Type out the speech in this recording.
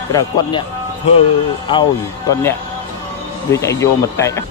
ត្រូវគាត់អ្នកធ្វើឲ្យគាត់អ្នកដូចតែយកមតិ។